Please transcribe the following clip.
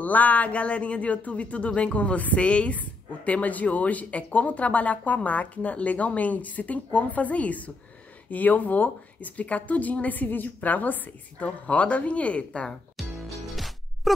Olá, galerinha do YouTube, tudo bem com vocês? O tema de hoje é como trabalhar com a máquina legalmente, se tem como fazer isso. E eu vou explicar tudinho nesse vídeo pra vocês. Então roda a vinheta! Para